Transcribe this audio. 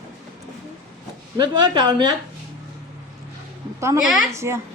Met mo ka, Miat? Tama ba siya?